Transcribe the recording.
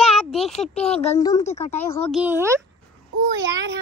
आप देख सकते हैं गंदुम की कटाई हो गई है। ओ यार।